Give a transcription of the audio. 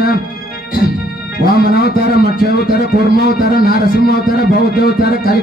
ವಾಮನಾವತಾರ, ಮತ್ಸ್ಯಾವತಾರ, ಕೂರ್ಮಾವತಾರ, ನಾರಸಿಂಹಾವತಾರ, ಬೌದ್ಧಾವತಾರ, ಕಲಿ.